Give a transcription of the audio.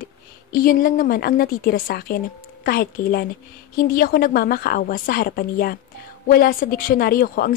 Iyon lang naman ang natitira sa akin. Kahit kailan, hindi ako nagmamakaawa sa harapan niya. Wala sa diksyonaryo ko ang